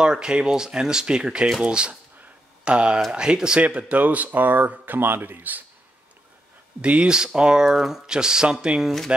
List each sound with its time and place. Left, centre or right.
0.0 s speech: centre
3.6 s speech: right
6.8 s speech: right